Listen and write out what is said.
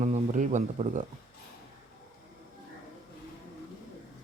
നമ്പറിൽ ബന്ധപ്പെടുക.